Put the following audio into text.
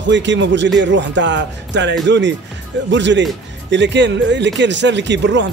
خويا كيما برجولية الروح نتاع العيدوني برجولية، اللي كان صار لك بالروح.